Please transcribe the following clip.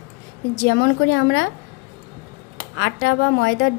যেমন করে আমরা আটা বা ময়দার।